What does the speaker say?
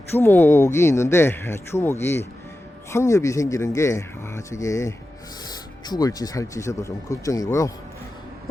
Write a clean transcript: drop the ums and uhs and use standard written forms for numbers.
주목이 있는데 주목이 황엽이 생기는 게 저게 죽을지 살지 저도 좀 걱정이고요.